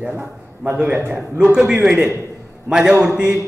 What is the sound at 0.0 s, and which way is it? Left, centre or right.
Speech, right.